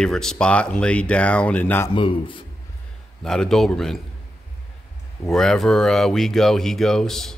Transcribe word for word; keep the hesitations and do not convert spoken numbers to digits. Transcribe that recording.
Favorite spot and lay down and not move. Not a Doberman. Wherever uh, we go, he goes.